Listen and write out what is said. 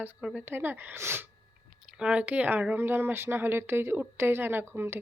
কাজ করবে, তাই না? আর কি, আর রমজান মাস না হলে তো উঠতেই চায় না ঘুম থেকে।